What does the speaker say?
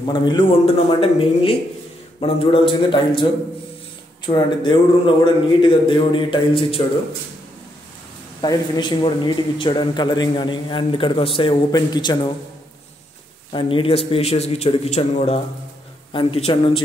మనం ఇల్లు కొంటున్నామంటే మెయిన్లీ మనం చూడాల్సింది టైల్స్. చూడండి, దేవుడి రూమ్లో కూడా నీట్గా దేవుడి టైల్స్ ఇచ్చాడు. టైల్ ఫినిషింగ్ కూడా నీట్గా ఇచ్చాడు అండ్ కలరింగ్ కానీ. అండ్ ఇక్కడికి వస్తే open kitchen and నీట్గా స్పేషియస్గా ఇచ్చాడు కిచెన్ కూడా. అండ్ కిచెన్ నుంచి